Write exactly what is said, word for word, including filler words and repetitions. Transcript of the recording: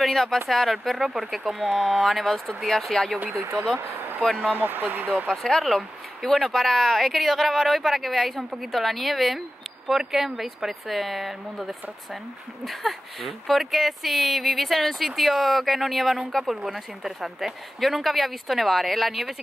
Venido a pasear al perro porque como ha nevado estos días y ha llovido y todo, pues no hemos podido pasearlo. Y bueno, para he querido grabar hoy para que veáis un poquito la nieve, porque, veis, parece el mundo de Frozen. ¿Mm? Porque si vivís en un sitio que no nieva nunca, pues bueno, es interesante. Yo nunca había visto nevar, ¿eh? La nieve sí.